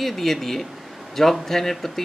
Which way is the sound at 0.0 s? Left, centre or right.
Centre.